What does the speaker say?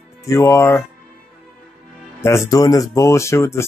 you are that's doing this bullshit with the